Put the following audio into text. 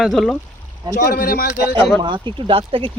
ধরলো। চর মেরে মাছ ধরেছে। মাকে একটু ডাকটাকে।